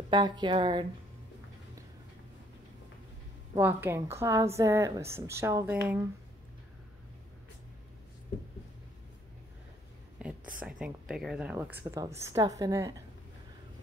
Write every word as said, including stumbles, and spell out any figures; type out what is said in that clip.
Backyard, walk-in closet with some shelving. It's, I think, bigger than it looks with all the stuff in it.